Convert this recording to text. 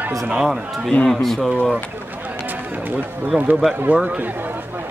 Is an honor, to be honest. So we're going to go back to work and